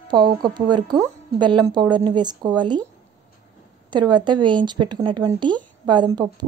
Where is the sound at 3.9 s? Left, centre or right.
Centre.